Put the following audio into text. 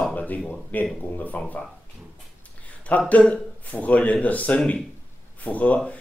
的这种练功的方法，它更符合人的生理，符合。